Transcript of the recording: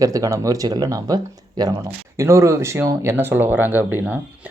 முயற்சிகளில் நாம் இறங்கணும். இன்னொரு விஷயம் என்ன சொல்ல வராங்க அப்படின்னா,